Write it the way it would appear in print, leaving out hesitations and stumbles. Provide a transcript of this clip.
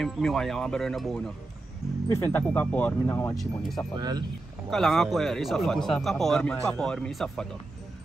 Mi wani nyan wan bruine bonen. Mi feni taki un kan power mi nanga wan pikin moni, yu sabi fa toch. Kan langa kon yere, yu sabi fa toch. Un kan power mi, un kan power mi, yu sabi fa toch.